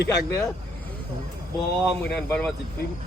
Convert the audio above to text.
คักเด้อ บ่ มื้อนั้นบ่ว่าสิพิมพ์